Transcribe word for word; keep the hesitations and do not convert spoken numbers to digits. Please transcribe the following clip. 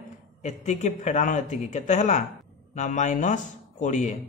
ଏତିକି ଫେଡ଼ାଣ ଏତିକି କେତେ ହେଲା ନା ମାଇନସ୍ କୋଡ଼ିଏ।